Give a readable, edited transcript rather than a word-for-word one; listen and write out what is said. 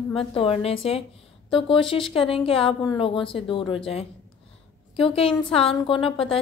हिम्मत तोड़ने से, तो कोशिश करें कि आप उन लोगों से दूर हो जाएं, क्योंकि इंसान को ना पता।